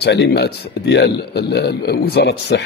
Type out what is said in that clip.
التعليمات ديال وزارة الصحة.